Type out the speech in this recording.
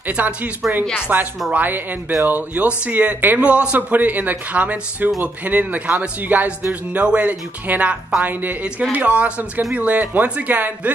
It's on Teespring slash Mariah and Bill. You'll see it. And we'll also put it in the comments too. We'll pin it in the comments so you guys, there's no way that you cannot find it. It's gonna be awesome. It's gonna be lit. Once again, this